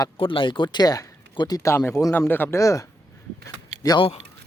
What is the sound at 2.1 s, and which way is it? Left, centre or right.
Speech, left.